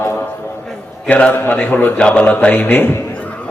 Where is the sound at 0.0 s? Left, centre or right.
Left.